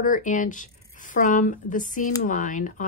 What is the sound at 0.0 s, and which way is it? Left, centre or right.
Speech, left.